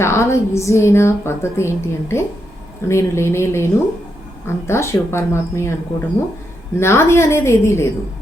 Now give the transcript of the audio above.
చాలా ఈజీ అయిన పద్ధతి ఏంటి అంటే, నేను లేనే లేను, అంతా శివపరమాత్మే అనుకోవడము. నాది అనేది ఏదీ లేదు.